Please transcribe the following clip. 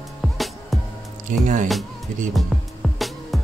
ง่ายๆครับวิธีผม